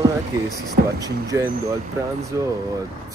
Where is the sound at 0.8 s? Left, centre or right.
Right.